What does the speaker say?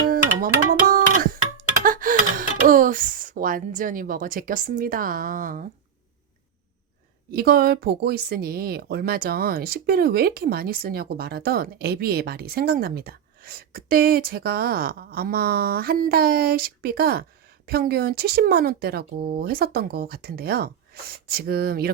어머머머머. Oops, 완전히 먹어 제꼈습니다. 이걸 보고 있으니 얼마 전 식비를 왜 이렇게 많이 쓰냐고 말하던 애비의 말이 생각납니다. 그때 제가 아마 한 달 식비가 평균 70만 원대라고 했었던 것 같은데요. 지금 이렇게